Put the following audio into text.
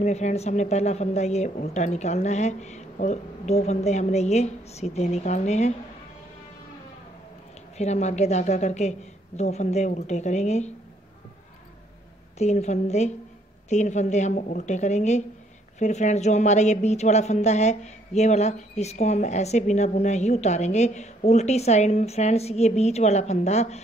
में फ्रेंड्स हमने पहला फंदा ये उल्टा निकालना है और दो फंदे हमने ये सीधे निकालने हैं। फिर हम आगे धागा करके दो फंदे उल्टे करेंगे, तीन फंदे हम उल्टे करेंगे। फिर फ्रेंड्स जो हमारा ये बीच वाला फंदा है ये वाला, इसको हम ऐसे बिना बुना ही उतारेंगे। उल्टी साइड में फ्रेंड्स ये बीच वाला फंदा।